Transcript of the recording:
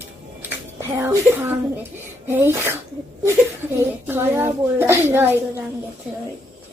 베어컨, 베이컨, 디아볼라 소스란 게 들어있죠.